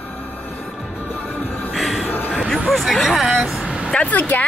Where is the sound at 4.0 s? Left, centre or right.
Left.